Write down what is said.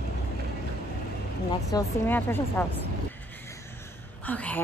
Next you'll see me at Trisha's house. Okay.